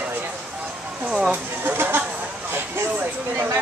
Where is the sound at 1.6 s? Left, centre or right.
Right.